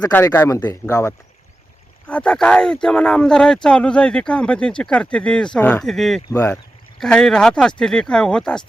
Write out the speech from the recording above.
कार्य काय म्हणते गावात? आता काय ते म्हणा आमदार आहे, चालू जाय ते काम त्यांची करते, ते सवरते ते. काही राहत असते ते, काय होत असते.